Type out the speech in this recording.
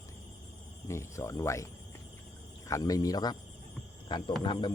นี่สอนไว ขันไม่มีแล้วครับ ขันตกน้ำไป